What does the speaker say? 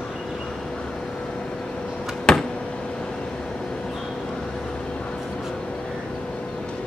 (no speech)